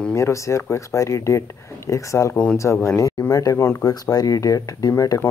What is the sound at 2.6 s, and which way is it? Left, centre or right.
Speech, left.